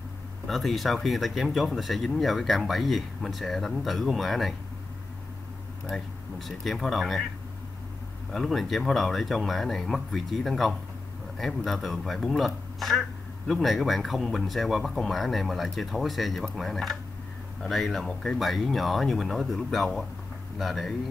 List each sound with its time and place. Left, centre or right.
0.5 s speech: centre
5.9 s speech: centre
8.3 s speech: centre